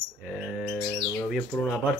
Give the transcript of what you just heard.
Lo veo bien por una parte.